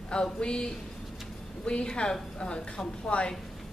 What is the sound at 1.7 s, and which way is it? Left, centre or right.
Speech, left.